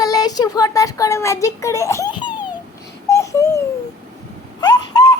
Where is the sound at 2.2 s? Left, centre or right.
Centre.